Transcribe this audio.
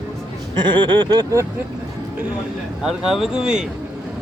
আর খাবে তুমি?